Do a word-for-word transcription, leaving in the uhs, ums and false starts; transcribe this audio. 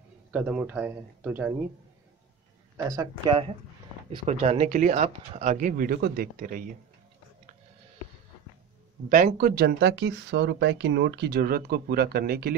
कदम उठाए हैं। तो जानिए ऐसा क्या है, इसको जानने के लिए आप आगे वीडियो को देखते रहिए। बैंक को जनता की सौ रुपए की नोट की ज़रूरत को पूरा करने के लिए।